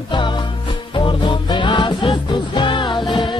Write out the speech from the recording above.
Por donde haces tus jales.